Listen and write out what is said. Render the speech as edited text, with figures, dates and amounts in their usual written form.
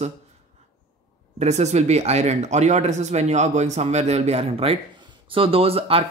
Dresses will be ironed, or your dresses when you are going somewhere, they will be ironed, right? So those are